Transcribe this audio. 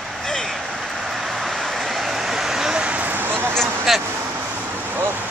Hey.